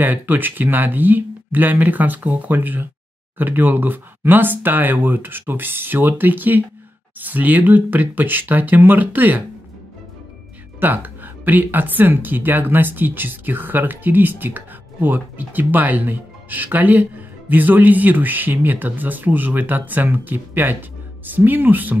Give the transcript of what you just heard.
Точки над «и» для Американского колледжа кардиологов, настаивают, что все-таки следует предпочитать МРТ. Так, при оценке диагностических характеристик по пятибалльной шкале визуализирующий метод заслуживает оценки 5 с минусом.